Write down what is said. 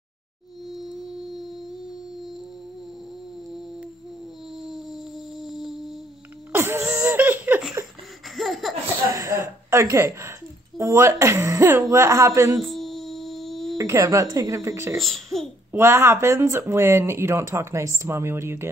Okay. What happens? Okay, I'm not taking a picture. What happens when you don't talk nice to mommy? What do you get?